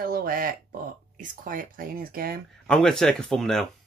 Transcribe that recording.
Still awake, but he's quiet playing his game. I'm going to take a thumbnail.